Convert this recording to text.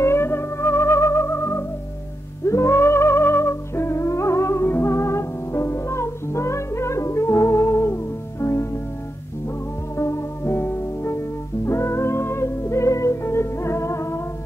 (no speech)